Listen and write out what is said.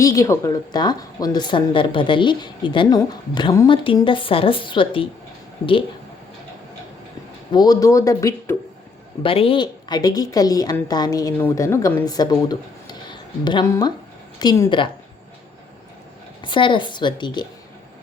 ಹೀಗೆ ಹೊಗಳುತ್ತಾ ಒಂದು ಸಂದರ್ಭದಲ್ಲಿ ಇದನ್ನು ಬ್ರಹ್ಮ ತಿಂದ ಸರಸ್ವತಿಗೆ ಓದೋದ ಬಿಟ್ಟು ಬರೇ ಅಡಗಿ ಕಲಿ ಅಂತಾನೆ ಎನ್ನುವುದನ್ನು ಗಮನಿಸಬಹುದು. ಬ್ರಹ್ಮ ತಿಂದ್ರ ಸರಸ್ವತಿಗೆ.